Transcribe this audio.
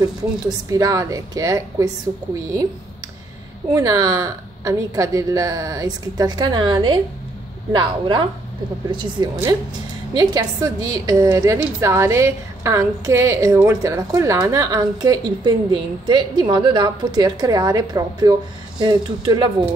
Il punto spirale, che è questo qui, una amica iscritta al canale, Laura per la precisione, mi ha chiesto di realizzare anche, oltre alla collana, anche il pendente, di modo da poter creare proprio tutto il lavoro.